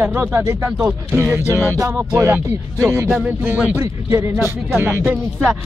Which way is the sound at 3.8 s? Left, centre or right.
Right.